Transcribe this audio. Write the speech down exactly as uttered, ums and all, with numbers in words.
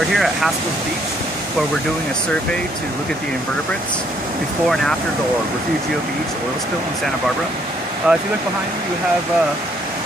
We're here at Haskell's Beach, where we're doing a survey to look at the invertebrates before and after the Refugio Beach oil spill in Santa Barbara. Uh, if you look behind me, you have uh,